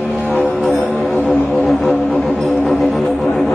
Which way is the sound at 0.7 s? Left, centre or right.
Left.